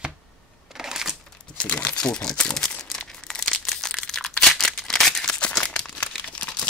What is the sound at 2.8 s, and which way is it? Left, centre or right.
Crumpling, centre.